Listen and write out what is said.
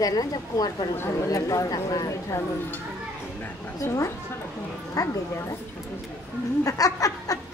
ना जब कुंवर पर सुमन थक गई ज़्यादा।